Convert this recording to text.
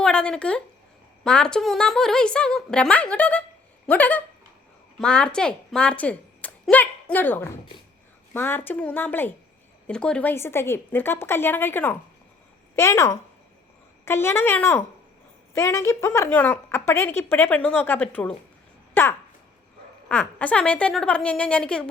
പോടാ നിനക്ക്. മാർച്ച് 3 ഒരു വയസ്സാകും. ബ്രഹ്മ ഇങ്ങോട്ട് നോക്ക്, ഇങ്ങോട്ട് നോക്ക്. മാർച്ചേ, മാർച്ച് ഇങ്ങോട്ട് നോക്കണം. മാർച്ച് 3 നിനക്ക് ഒരു വയസ്സ് തികയും. നിനക്ക് അപ്പം കല്യാണം കഴിക്കണോ? വേണോ? കല്യാണം വേണോ? വേണമെങ്കിൽ ഇപ്പം പറഞ്ഞോണം. അപ്പോഴേ എനിക്ക് ഇപ്പോഴേ പെണ്ണ് നോക്കാൻ പറ്റുള്ളൂ ട്ടാ. ആ സമയത്ത് എന്നോട് പറഞ്ഞു കഴിഞ്ഞാൽ എനിക്ക്.